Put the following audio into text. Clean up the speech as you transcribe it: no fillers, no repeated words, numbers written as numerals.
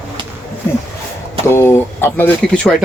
তো আপনাদেরকে কিছু আইটেম।